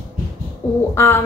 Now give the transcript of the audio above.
U